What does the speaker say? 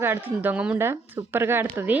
ఆడుతుంది దొంగముండ, సూపర్గా ఆడుతుంది.